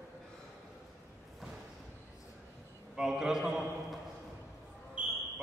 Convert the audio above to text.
Балл красному.